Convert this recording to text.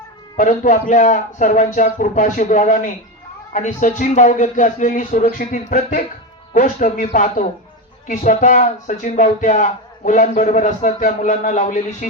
परंतु आपल्या सर्वांच्या कृपाशीर्वादाने आणि सचिन भाऊ घेतली असलेली सुरक्षित प्रत्येक गोष्ट मी पाहतो की स्वतः सचिन भाऊ त्या मुलांबरोबर असतात, त्या मुलांना लावलेली.